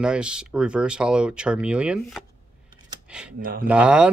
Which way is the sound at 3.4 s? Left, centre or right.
Right.